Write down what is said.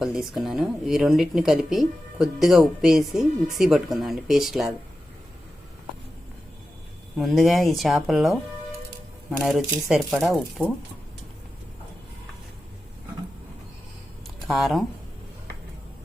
తీసుకున్నాను. ఈ రెండింటిని కలిపి కొద్దిగా ఉప్పు వేసి మిక్సీ పట్టుకుందామండి పేస్ట్ లాగా. ముందుగా ఈ చేపల్లో మన రుచికి సరిపడా ఉప్పు, కారం,